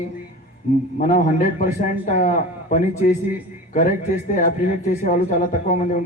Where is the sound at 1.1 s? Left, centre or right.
Left.